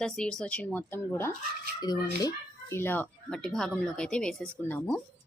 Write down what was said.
Seeds వచ్చిన మొత్తం కూడా ఇదిగోండి ఇలా మట్టి భాగంలోకి అయితే వేసేసుకున్నాము.